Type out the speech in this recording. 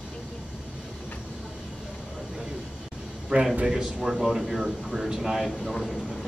Thank you. Thank you. Brandon, biggest workload of your career tonight, over 50